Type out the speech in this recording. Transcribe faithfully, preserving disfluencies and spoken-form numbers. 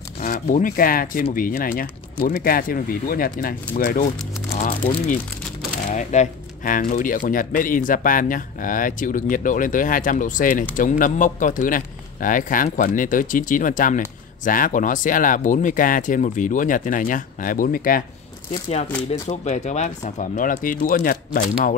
À, bốn mươi k trên một vỉ như này nhá, bốn mươi k trên một vỉ đũa Nhật như này, mười đôi. Đó, bốn mươi nghìn. Đấy, đây, hàng nội địa của Nhật, made in Japan nhá. Đấy, chịu được nhiệt độ lên tới hai trăm độ C này, chống nấm mốc các thứ này. Đấy, kháng khuẩn lên tới chín mươi chín phần trăm này. Giá của nó sẽ là bốn mươi k trên một vỉ đũa Nhật như này nhá. Đấy, bốn mươi k. Tiếp theo thì bên shop về cho bác sản phẩm đó là cái đũa Nhật bảy màu.